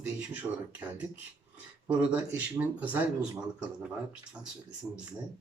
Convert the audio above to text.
Değişmiş olarak geldik. Burada eşimin özel bir uzmanlık alanı var. Lütfen söylesin bize.